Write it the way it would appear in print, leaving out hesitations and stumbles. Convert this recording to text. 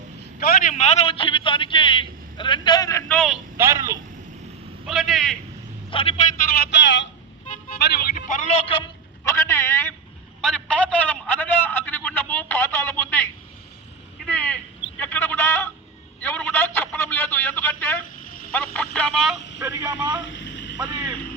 కానీ మానవ జీవితానికి రెండే రెండు దారులు. ఒకటి చనిపోయిన తర్వాత మరి ఒకటి పరలోకం, ఒకటి మరి పాతాళం, అనగా అగ్నిగుండము, పాతాళం ఉంది. ఇది ఎక్కడ కూడా ఎవరు కూడా చెప్పడం లేదు. ఎందుకంటే మనం పుట్టామా, పెరిగామా, మరి.